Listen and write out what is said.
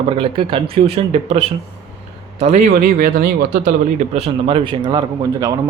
நபர்களுக்கு confusion, depression, தலைவலி, வேதனை, ஒத்த தலைவலி, டிப்ரெஷன் இந்த மாதிரி விஷயங்கள்லாம் இருக்கும். கொஞ்சம் கவனமாக.